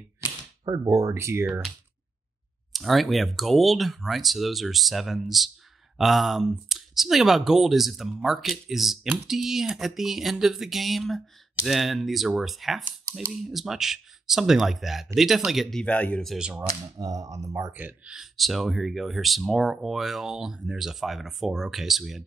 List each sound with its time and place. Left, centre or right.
0.7 s speech: right
2.7 s speech: centre
15.8 s speech: centre
17.0 s speech: right
18.0 s speech: centre